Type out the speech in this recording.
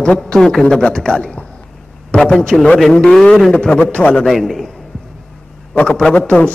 ప్రభుత్వం కింద బ్రతకాలి. ప్రపంచంలో రెండే రెండు ప్రభుత్వాలు ఉన్నాయండి. ఒక ప్రభుత్వం.